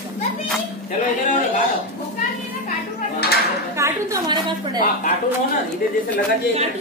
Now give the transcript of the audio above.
चलो इधर आओ, बाहर आओ। कार्टून तो हमारे पास पड़ा है। हाँ, कार्टून हो ना, इधर जैसे लगा दिया।